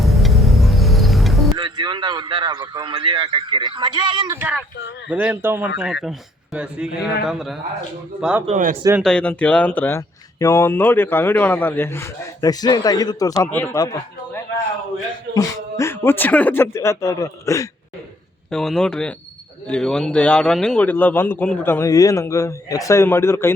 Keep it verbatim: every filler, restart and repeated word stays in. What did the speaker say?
ಜೀವನದಾಗ ಉದ್ಧಾರ ಆಗ್ಬೇಕು, ಮದ್ವೆ ಹಾಕಕ್ಕಿರಿ. ಮದ್ವೆ ಆಗಿಂದ ಉದ್ಧಾರ ಆಗ್ತದ. ಬರೇ ಇಂಥವು ಮಾಡ್ಕೊಂಡು ಹೋಗ್ತಾವ. ಈಗ ಏನಂತಂದ್ರ ಪಾಪ ಇವ ಆಕ್ಸಿಡೆಂಟ್ ಆಗೈತೆ ಅಂತ ಹೇಳ ಅಂತ್ರ ಇವ ನೋಡಿ ಕಾಮಿಡಿ ಮಾಡಲ್ಲ, ಅಲ್ಲಿ ಆಕ್ಸಿಡೆಂಟ್ ಆಗಿದ್ದು ತೋರ್ಸಂತ ನೋಡ್ರಿ. ಪಾಪ ಹುಚ್ಚ ಅಂತ ಹೇಳತ್ತವ್ರ. ಇವ ನೋಡ್ರಿ, ಇಲ್ಲಿ ಒಂದು ಎರಡು ರನ್ನಿಂಗ್ ಓಡಿಲ್ಲ, ಬಂದು ಕುಂದ್ಬಿಟ್ಟಾನ. ಏನ್ ಹಂಗ ಎಕ್ಸರ್ಸೈಸ್ ಮಾಡಿದ್ರು ಕೈ.